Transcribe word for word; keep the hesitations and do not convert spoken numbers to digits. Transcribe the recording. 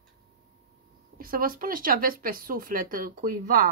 Să vă spuneți ce aveți pe suflet cuiva.